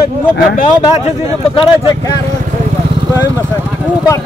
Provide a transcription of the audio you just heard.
लोकके भए भए छै जे करै छै, खा रहल छै ओहिमे से ओ बात।